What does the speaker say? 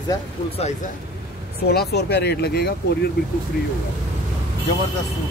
है, full size है, 1600 रुपया रेट लगेगा, कोरियर बिल्कुल फ्री होगा। जबरदस्त सूट।